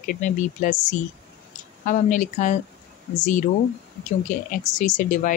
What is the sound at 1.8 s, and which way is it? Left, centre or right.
Speech, left.